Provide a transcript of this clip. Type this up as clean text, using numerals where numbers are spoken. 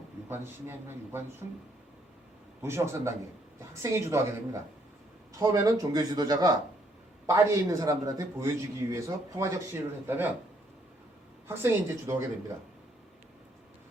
유관신이 아니라 유관순. 도시 확산 단계. 학생이 주도하게 됩니다. 처음에는 종교 지도자가 파리에 있는 사람들한테 보여주기 위해서 평화적 시위를 했다면 학생이 이제 주도하게 됩니다.